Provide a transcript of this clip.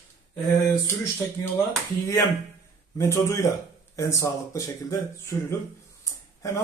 Sürüş tekniği olarak PDM metoduyla en sağlıklı şekilde sürülür. Hemen.